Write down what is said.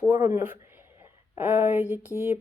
Форумів, які.